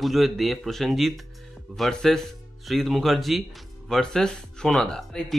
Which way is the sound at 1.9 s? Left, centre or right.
Centre.